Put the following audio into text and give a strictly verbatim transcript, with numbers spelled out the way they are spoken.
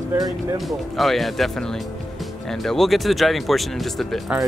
Very nimble. Oh yeah, definitely. And uh, we'll get to the driving portion in just a bit. All right.